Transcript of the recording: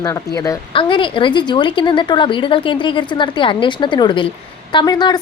നടത്തിയത്. അങ്ങനെ റെജി ജോലിക്ക് നിന്നിട്ടുള്ള വീടുകൾ കേന്ദ്രീകരിച്ച് നടത്തിയ അന്വേഷണത്തിനൊടുവിൽ തമിഴ്നാട്